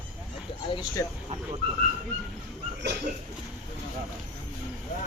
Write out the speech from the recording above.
আরেক স্টেপ।